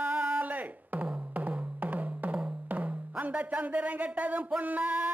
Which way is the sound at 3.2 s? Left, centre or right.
Right.